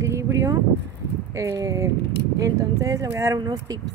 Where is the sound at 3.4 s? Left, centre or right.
Right.